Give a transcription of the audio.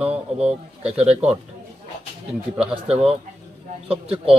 Obo kaisa record chini Tripura hasteo sobche kom.